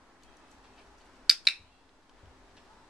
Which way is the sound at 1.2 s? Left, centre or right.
Centre.